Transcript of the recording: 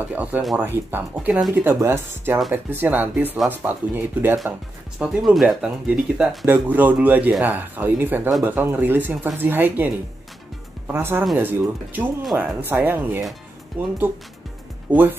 Pakai outsole yang warna hitam. Oke, nanti kita bahas secara teknisnya nanti setelah sepatunya itu datang. Sepatunya belum datang, jadi kita udah gurau dulu aja. Nah, kali ini Ventela bakal ngerilis yang versi high-nya nih. Penasaran gak sih lo? Cuman sayangnya untuk wave